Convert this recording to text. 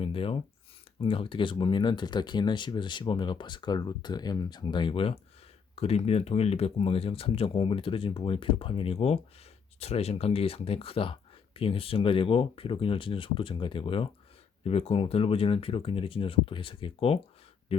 인데요. 응력 확대 계수 보면은 델타 K는 10에서 15메가파스칼 루트 M 상당이고요. 그림 B는 동일 리벳 구멍에서 3.05mm 떨어진 부분이 피로 파면이고 striation 간격이 상당히 크다. 비행 횟수 증가되고 피로 균열 진전 속도 증가되고요. 리벳 구멍 넓어지는 피로 균열의 진전 속도 해석했고.